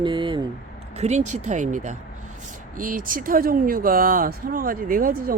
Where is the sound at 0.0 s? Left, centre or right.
Centre.